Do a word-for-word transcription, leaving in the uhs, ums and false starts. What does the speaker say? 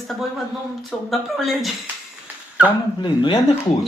С тобой в одном цьому направлении. Та ну блін, ну я не хочу.